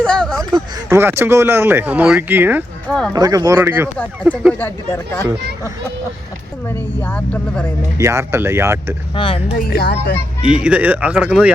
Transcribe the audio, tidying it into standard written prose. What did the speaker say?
നമുക്ക് അച്ഛൻ കോവിലാറല്ലേ ഒന്ന് ഒഴുക്കി, അതൊക്കെ ബോറടിക്കും. അച്ഛൻ കോയിലാട്ടി ഇറക്കാം. ഈ ആർട്ടെന്ന് പറയുന്നേ. യാട്ടല്ല, യാട്ട്. ആ, എന്താ ഈ ആർട്ട്? ഇത് ആ കിടക്കുന്നത്.